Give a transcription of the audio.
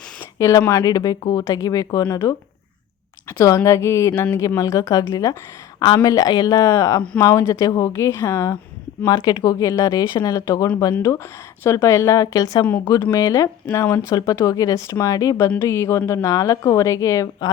ಎಲ್ಲ ಮಾಡಿಡಬೇಕು, ತೆಗಿಬೇಕು ಅನ್ನೋದು. ಸೊ ಹಂಗಾಗಿ ನನಗೆ ಮಲ್ಗೋಕ್ಕಾಗಲಿಲ್ಲ. ಆಮೇಲೆ ಎಲ್ಲ ಮಾವನ ಜೊತೆ ಹೋಗಿ ಮಾರ್ಕೆಟ್ಗೆ ಹೋಗಿ ಎಲ್ಲ ರೇಷನ್ ಎಲ್ಲ ತೊಗೊಂಡು ಬಂದು ಸ್ವಲ್ಪ ಎಲ್ಲ ಕೆಲಸ ಮುಗಿದ ಮೇಲೆ ನಾವು ಒಂದು ಸ್ವಲ್ಪ ಹೊತ್ತು ಹೋಗಿ ರೆಸ್ಟ್ ಮಾಡಿ ಬಂದು ಈಗ ಒಂದು 4:30ಗೆ.